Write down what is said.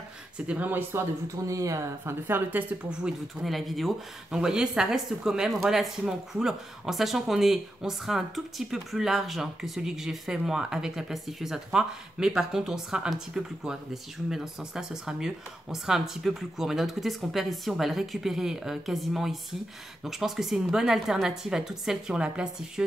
C'était vraiment histoire de vous tourner, enfin de faire le test pour vous et de vous tourner la vidéo. Donc vous voyez, ça reste quand même relativement cool, en sachant qu'on sera un tout petit peu plus large que celui que j'ai fait moi avec la plastifieuse à 3, mais par contre on sera un petit peu plus court. Attendez, si je vous le mets dans ce sens-là, ce sera mieux. On sera un petit peu plus court. Mais d'un autre côté, ce qu'on perd ici, on va le récupérer quasiment ici. Donc je pense que c'est une bonne alternative à toutes celles qui ont la plastifieuse.